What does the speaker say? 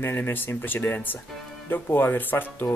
Messe in precedenza. Dopo aver fatto